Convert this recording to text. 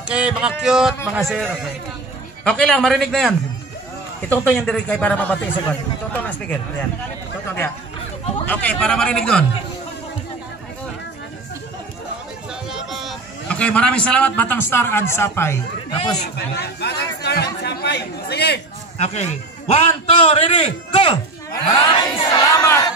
Okay, mga cute, mga sir. Okay. Okay lang, marinig na yan. Itungtong yan diri kay para mabati sa ban. Itungtong na speaker. Ayan. Itungtong diya. Okay, para marinig doon. Okay, maraming salamat Batang Star and Sapay. Tapos Batang Star and Sapay. Sige. Okay. 1, 2, ready, go! Maraming salamat.